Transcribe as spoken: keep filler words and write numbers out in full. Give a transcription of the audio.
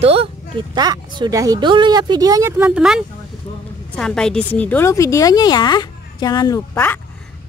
Tuh, kita sudahi dulu ya videonya teman-teman. Sampai di sini dulu videonya ya. Jangan lupa.